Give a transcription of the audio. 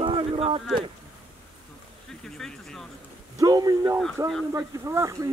Aangeraakt. Dominant zijn en wat je verwacht.